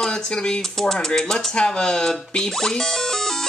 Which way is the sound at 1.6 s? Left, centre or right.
Centre.